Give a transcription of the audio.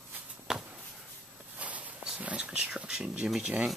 It's a nice construction, Jimmyjane.